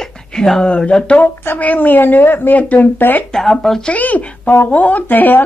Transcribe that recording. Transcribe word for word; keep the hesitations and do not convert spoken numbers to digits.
Ja, der Doktor will mir nicht mehr den Bett, aber Sie, Frau Rothe, Herr.